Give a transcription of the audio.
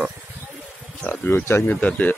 ဒါသူတို့ကြိုက်နှစ်သက်တဲ့